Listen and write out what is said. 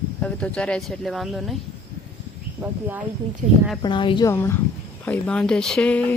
હવે તો ચરે છે એટલે વાંધો નહીં. બાકી આવી ગઈ છે ગાય પણ આવી જો, હમણાં ભાઈ બાંધે છે.